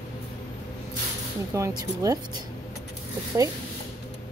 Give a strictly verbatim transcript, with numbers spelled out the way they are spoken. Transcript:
I'm going to lift the plate.